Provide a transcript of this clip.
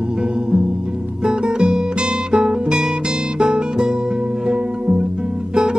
(no speech)